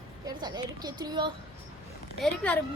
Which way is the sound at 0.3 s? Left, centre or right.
Centre.